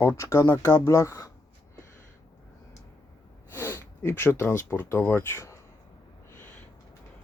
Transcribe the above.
Oczka na kablach i przetransportować.